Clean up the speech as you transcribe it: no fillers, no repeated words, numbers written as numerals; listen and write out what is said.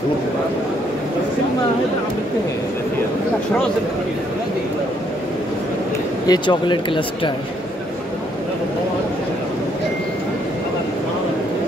ये chocolate cluster.